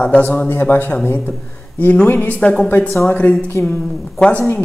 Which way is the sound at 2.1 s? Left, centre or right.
Left.